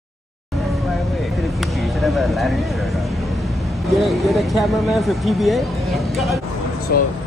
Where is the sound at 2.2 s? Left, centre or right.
Centre.